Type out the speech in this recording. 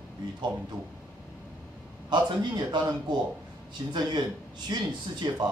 与透明度。他曾经也担任过行政院虚拟世界法。